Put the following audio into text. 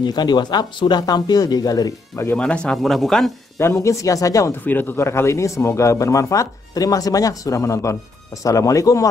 Di WhatsApp sudah tampil di galeri. Bagaimana, sangat mudah bukan? Dan mungkin sekian saja untuk video tutorial kali ini, semoga bermanfaat. Terima kasih banyak sudah menonton. Wassalamualaikum.